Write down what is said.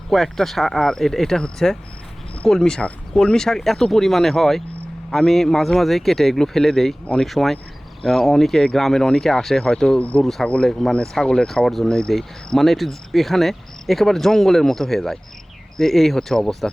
কয়েকটা শাক, আর এটা হচ্ছে কলমি শাক। কলমি শাক এত পরিমাণে হয়, আমি মাঝে মাঝে কেটে এগুলো ফেলে দেই। অনেক সময় অনেকে গ্রামের অনেকে আসে, হয়তো গরু ছাগলের মানে ছাগলের খাওয়ার জন্যই দেই, মানে একটু এখানে একেবারে জঙ্গলের মতো হয়ে যায়। এই হচ্ছে অবস্থা।